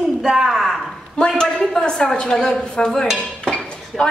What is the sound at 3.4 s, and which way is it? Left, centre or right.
Dishes, centre.